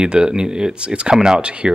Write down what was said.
It's coming out to here.